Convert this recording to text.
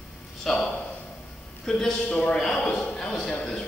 So, could this story, I always have this